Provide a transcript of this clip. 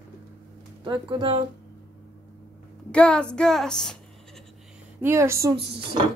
Tako da, gas, gas! Nije još sunce se.